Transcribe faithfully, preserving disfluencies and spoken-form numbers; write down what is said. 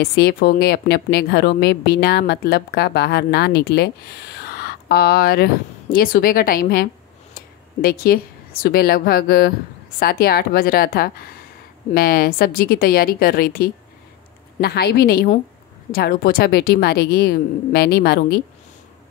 Safe होंगे अपने अपने घरों में, बिना मतलब का बाहर ना निकले। और ये सुबह का टाइम है, देखिए सुबह लगभग सात या आठ बज रहा था। मैं सब्जी की तैयारी कर रही थी, नहाई भी नहीं हूँ, झाड़ू पोछा बेटी मारेगी, मैं नहीं मारूंगी।